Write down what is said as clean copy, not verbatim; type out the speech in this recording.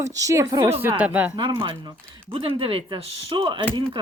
Мовчи, Ось верх, просю тебе. Нормально. Будемо дивитися, що Алінка.